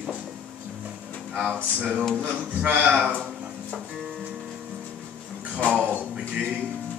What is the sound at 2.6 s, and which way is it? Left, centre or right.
Speech, right.